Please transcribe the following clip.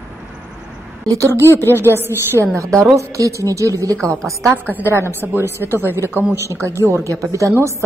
Литургию Преждеосвященных даров в третью неделю Великого Поста в Кафедральном соборе святого великомученика Георгия Победоносца.